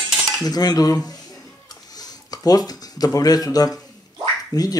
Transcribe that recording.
Рекомендую. В пост добавлять сюда мидии.